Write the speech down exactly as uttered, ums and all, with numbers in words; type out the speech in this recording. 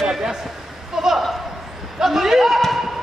Mustafa.